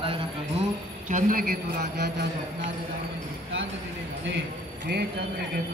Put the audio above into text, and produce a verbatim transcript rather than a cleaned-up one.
प्रभू चंद्रकेतू राजाच्या स्वप्नात जाऊन वृत्तांत दिले झाले. हे चंद्रकेतू.